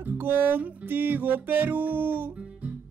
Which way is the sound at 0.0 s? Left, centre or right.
Right.